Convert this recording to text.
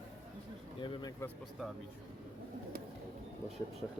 Nie wiem, jak was postawić. Bo się przechylam.